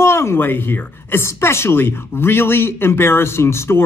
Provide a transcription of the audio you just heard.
Long way here, especially really embarrassing stories.